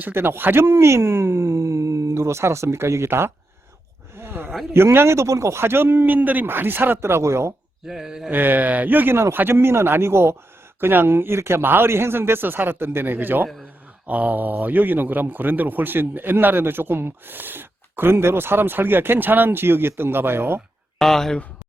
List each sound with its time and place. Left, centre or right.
0.0 s speech: right
4.2 s a sound: right
4.7 s a man's voice: right
7.9 s speech: centre
8.3 s a man's voice: right
21.0 s speech: centre